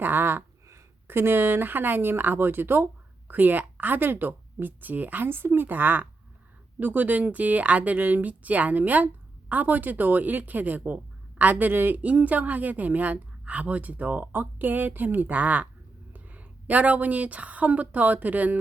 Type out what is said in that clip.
그는 하나님 아버지도 그의 아들도 믿지 않습니다. 누구든지 아들을 믿지 않으면 아버지도 잃게 되고 아들을 인정하게 되면 아버지도 얻게 됩니다. 여러분이 처음부터 들은